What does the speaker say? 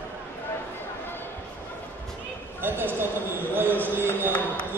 Hetes tatami Lajos Léna.